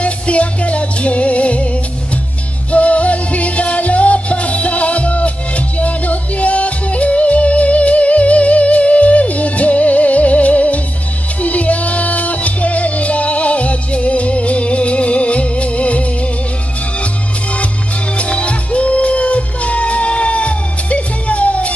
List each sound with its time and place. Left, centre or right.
0.0 s music: left
2.7 s music: left
18.1 s music: left